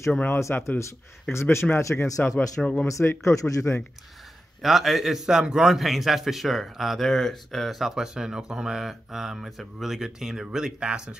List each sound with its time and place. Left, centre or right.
0.3 s speech: left
1.3 s speech: left
2.6 s speech: centre
2.9 s speech: left
4.6 s a man's voice: centre